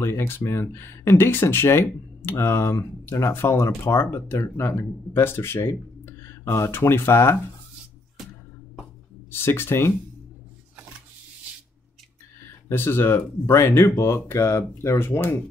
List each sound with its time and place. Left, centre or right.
0.0 s speech: left
9.3 s speech: left
12.6 s speech: left